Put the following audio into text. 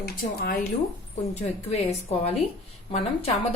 కొంచెం ఆయిల్ కొంచెం ఎక్కువే వేసుకోవాలి. మనం చామ.